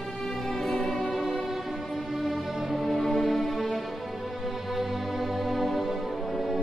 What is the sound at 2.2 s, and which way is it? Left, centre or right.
Music, centre.